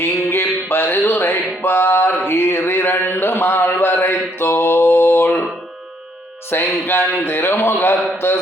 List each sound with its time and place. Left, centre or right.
0.0 s music: left
6.5 s music: left